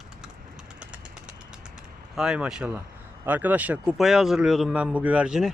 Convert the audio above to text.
Hay maşallah. Arkadaşlar kupayı hazırlıyordum ben bu güvercini.